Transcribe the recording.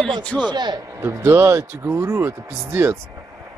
Или чё? Так да, я тебе говорю, это пиздец.